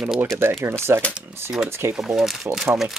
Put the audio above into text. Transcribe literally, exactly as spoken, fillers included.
I'm gonna look at that here in a second and see what it's capable of, if it will tell me.